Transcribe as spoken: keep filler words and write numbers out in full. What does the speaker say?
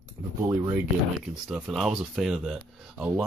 The Bully Ray gimmick and stuff, and I was a fan of that. A lot.